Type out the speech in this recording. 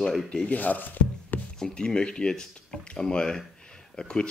So eine Idee gehabt und die möchte ich jetzt einmal kurz.